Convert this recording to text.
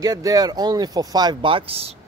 Get there only for $5.